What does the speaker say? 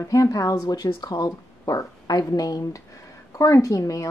Pen Pals, which is called, or I've named, Quarantine Mail.